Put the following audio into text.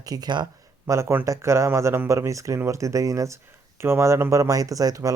नक्की घ्या, मला कॉन्टॅक्ट करा. माझा नंबर मी स्क्रीनवरती देईनच किंवा माझा नंबर माहीतच आहे तुम्हाला.